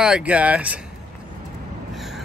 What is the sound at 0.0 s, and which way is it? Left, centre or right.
Speech, centre.